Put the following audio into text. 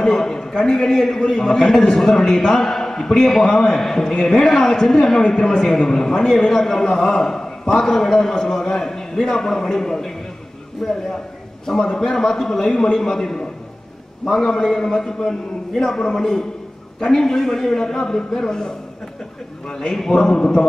கனி கனி என்று கூறி கண்டது சுந்தரவல்லியை தான். இப்படியே போகாம நீங்கள் வேடனாக சென்று அண்ணனை திருமணம் செய்ய வேண்டும். மணியை வீணாக்கணும்னா பாக்குற வேணா சொல்லுவாங்க, வீணா போன மணி. உண்மையா இல்லையா? நம்ம அந்த பேரை மாத்தி இப்ப லைவ் மணின்னு மாத்திட்டு இருக்கோம். மாங்காய் மணிங்கிறத மாத்தி இப்ப வீணா போன மணி கண்ணின்னு சொல்லி மணியை வீணாக்கினா அப்படி பேர் வந்துடும். லைவ் போறது குத்தமா?